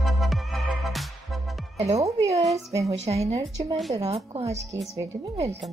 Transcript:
Hello viewers, मैं हूं शाहीन अर्जुमंद और आपको आज की इस वीडियो में welcome.